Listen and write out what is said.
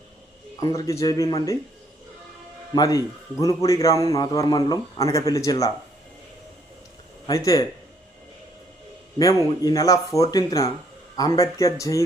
అందరికీ జై భీమ్ అండి. మాది గునుపూడి గ్రామం, నాతవరం మండలం, అనకాపల్లి జిల్లా. అయితే మేము ఈ నెల 14th Ambedkar.